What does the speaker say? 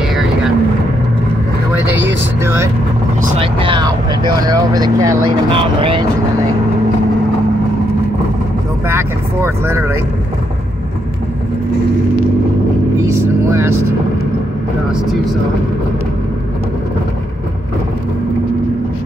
Here you got the way they used to do it, just like now. They're doing it over the Catalina Mountain Range, and then they go back and forth, literally, east and west across Tucson.